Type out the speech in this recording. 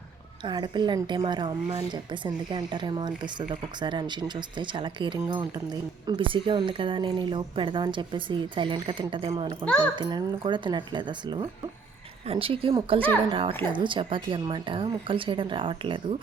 ఆడపిల్ల అంటే మా అమ్మ అని చెప్పేసి ఎందుకే అంటారేమో అనిపిస్తుంది ఒక్కొక్కసారి. అన్షిని చూస్తే చాలా కేరింగ్గా ఉంటుంది. బిజీగా ఉంది కదా, నేను ఈ లోపు పెడదామని చెప్పేసి సైలెంట్గా తింటదేమో అనుకుంటే తినడం కూడా తినట్లేదు అసలు. అన్షికి ముక్కలు చేయడం రావట్లేదు, చపాతీ అనమాట, ముక్కలు చేయడం రావట్లేదు.